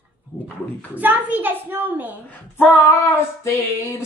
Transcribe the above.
What he created? Frosty the Snowman. Frosty the